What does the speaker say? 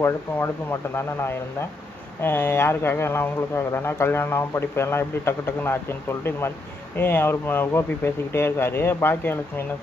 உழைப்பு உழைப்பு மட்டும்தானே நான் இருந்தேன். யாருக்காக? எல்லாம் உங்களுக்காக தானே. கல்யாணம் படிப்பு எல்லாம் எப்படி டக்கு டக்குன்னு ஆச்சுன்னு சொல்லிட்டு இது மாதிரி அவர் கோபி பேசிக்கிட்டே இருக்கார். பாக்கியலட்சுமி என்ன.